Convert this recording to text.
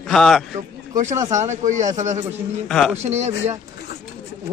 हाँ। तो क्वेश्चन आसान है, कोई ऐसा वैसा क्वेश्चन नहीं है। हाँ। क्वेश्चन ये है भैया।